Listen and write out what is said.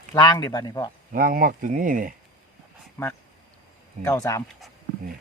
ล่างดิบัดนี้พ่อ ล่างมักตัวนี้นี่ มัก 93 นี่